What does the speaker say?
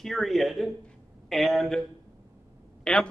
Period and